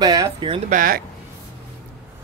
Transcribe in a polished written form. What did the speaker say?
Bath here in the back.